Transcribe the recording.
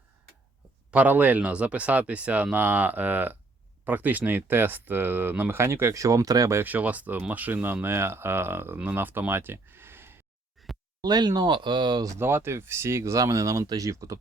Паралельно записатися на практичний тест на механіку, якщо вам треба, якщо у вас машина не на автоматі. Паралельно здавати всі екзамени на вантажівку. Тобто